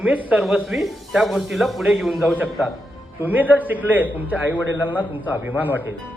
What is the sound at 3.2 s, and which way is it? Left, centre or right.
Speech, right.